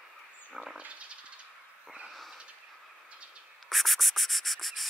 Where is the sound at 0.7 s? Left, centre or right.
Right.